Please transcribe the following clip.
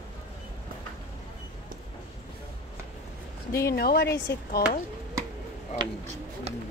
Do you know what is it called?